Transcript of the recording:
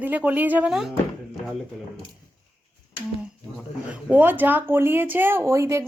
দিলে কলিয়ে যাবে না? ঢালে কলাবে না। ও যা কলিয়েছে ওই দেখ।